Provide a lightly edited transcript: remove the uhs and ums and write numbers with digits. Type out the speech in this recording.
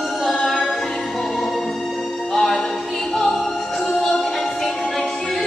Our people are the people who look and think like you.